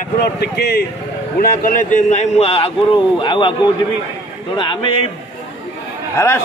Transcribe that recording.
ଠାକୁର ଟିକେ ଗୁଣା କଲେ ଯେ ନାଇଁ, ମୁଁ ଆଗରୁ ଆଉ ଆଗକୁ ଯିବି। ତେଣୁ ଆମେ ଏଇ ଧାରା।